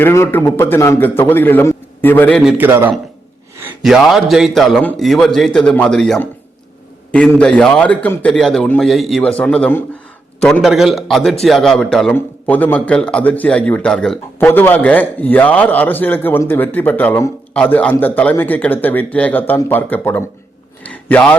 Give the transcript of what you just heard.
234 தொகுதிகளிலும் இவரே நிற்கிறாராம். யார் ஜெயித்தாலும் இவர் ஜெயித்தது மாதிரியாம். இந்த யாருக்கும் தெரியாத உண்மையை இவர் சொன்னதும் தொண்டர்கள் அதிர்ச்சியாகாவிட்டாலும் பொதுமக்கள் அதிர்ச்சியாகிவிட்டார்கள். பொதுவாக யார் அரசியலுக்கு வந்து வெற்றி பெற்றாலும் அது அந்த தலைமைக்கு கிடைத்த வெற்றியாகத்தான் பார்க்கப்படும். யார்